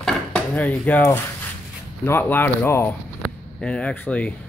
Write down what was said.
And there you go. Not loud at all. And it actually